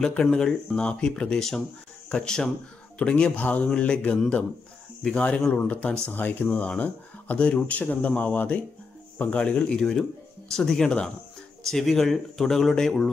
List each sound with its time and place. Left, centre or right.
0.0 s speech: centre